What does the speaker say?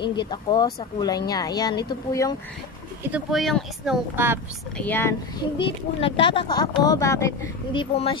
Inggit ako sa kulay niya. Ayan, ito po yung snow caps. Ayan. Hindi po, nagtataka ako bakit hindi po.